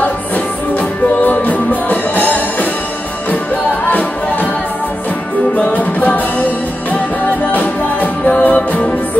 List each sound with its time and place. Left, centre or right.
0.7 s music: left
3.8 s music: left
5.6 s music: left
7.5 s music: left